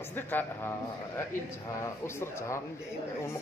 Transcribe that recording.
اصدقائها، عائلتها، أسرتها.